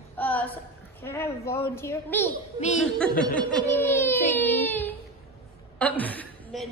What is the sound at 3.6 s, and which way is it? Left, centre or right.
Speech, centre.